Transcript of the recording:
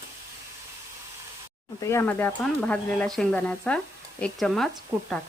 आता यामध्ये आपण भाजलेला शेंगदाण्याचा 1 चमच कूट टाक.